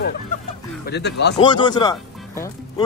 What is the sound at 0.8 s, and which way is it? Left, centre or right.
Speech, left.